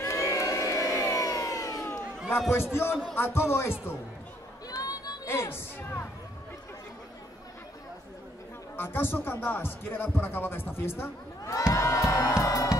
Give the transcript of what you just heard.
La cuestión a todo esto es: ¿acaso Candás quiere dar por acabada esta fiesta?